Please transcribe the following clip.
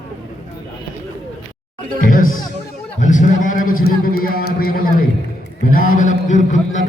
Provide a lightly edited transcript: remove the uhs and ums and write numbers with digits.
Yes, മത്സരം ആരംഭിച്ചിരിക്കുകയാണ് പ്രിയമുള്ളവരെ. ബലാബലം തീർക്കുന്ന.